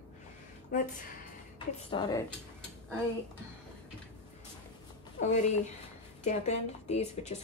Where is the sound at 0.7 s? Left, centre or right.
Left.